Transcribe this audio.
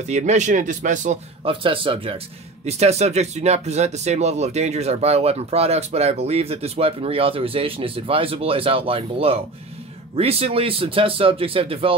The admission and dismissal of test subjects. These test subjects do not present the same level of danger as our bioweapon products, but I believe that this weapon reauthorization is advisable as outlined below. Recently, some test subjects have developed